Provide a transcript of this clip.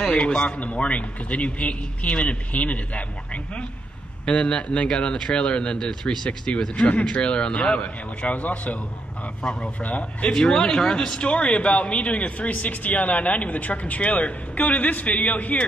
3 o'clock in the morning, because then you came in and painted it that morning. And then got on the trailer and then did a 360 with a truck and trailer on the highway. Yeah, which I was also front row for that. If you want to hear the story about me doing a 360 on I-90 with a truck and trailer, go to this video here.